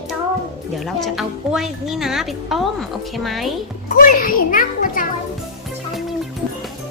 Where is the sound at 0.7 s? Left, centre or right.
Centre.